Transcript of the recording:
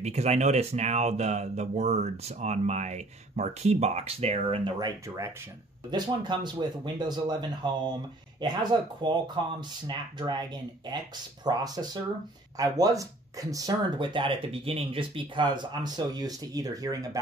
Because I notice now the words on my marquee box there are in the right direction. This one comes with Windows 11 Home. It has a Qualcomm Snapdragon X processor. I was concerned with that at the beginning just because I'm so used to either hearing about